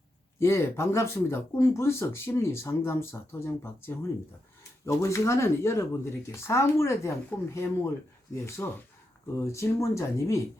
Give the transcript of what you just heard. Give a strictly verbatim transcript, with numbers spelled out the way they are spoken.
예, 반갑습니다. 꿈 분석 심리 상담사 토정 박재훈입니다. 이번 시간에는 여러분들에게 사물에 대한 꿈 해몽을 위해서 그 질문자님이